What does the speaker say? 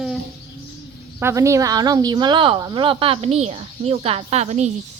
ป้าปานี่มาเอาน้องบิวมาล่อ มาล่อป้าปานี่อะ มีโอกาสป้าปานี่สิ